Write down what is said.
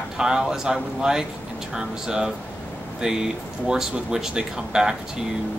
Tactile as I would like in terms of the force with which they come back to you.